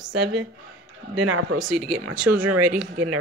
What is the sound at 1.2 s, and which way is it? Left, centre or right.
Speech, right.